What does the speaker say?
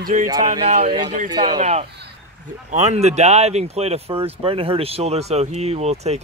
Injury timeout, injury timeout. On the diving play to first, Brendan hurt his shoulder, so he will take